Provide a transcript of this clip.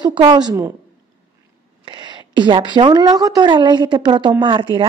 Του κόσμου. Για ποιον λόγο τώρα λέγεται πρωτομάρτυρας;